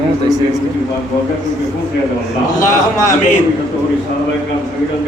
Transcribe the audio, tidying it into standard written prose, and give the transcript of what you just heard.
আল্লাহুম্মা আমিন। সাহাবায়ে কেরাম।